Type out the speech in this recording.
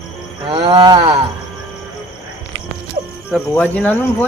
હા, તો ભુવાજી નાનું ફોન.